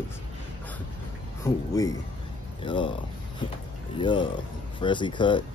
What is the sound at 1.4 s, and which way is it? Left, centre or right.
Speech, centre.